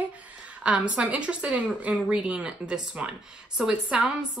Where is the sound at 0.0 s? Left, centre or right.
Centre.